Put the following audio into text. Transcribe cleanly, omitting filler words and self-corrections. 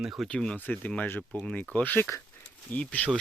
Не хотів носити майже повний кошик і пішов.